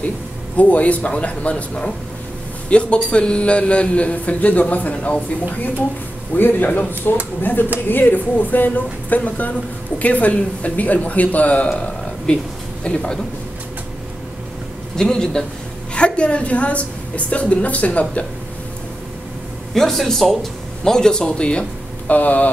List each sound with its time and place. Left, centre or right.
0.6 s a man's voice: left
6.3 s a woman's voice: left; by 13.2 s centre
15.0 s a man's voice: centre
19.7 s speech: centre
22.1 s a woman's voice: left